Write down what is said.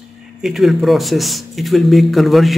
It will process, it will make conversion.